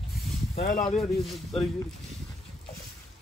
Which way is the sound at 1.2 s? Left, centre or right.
Centre.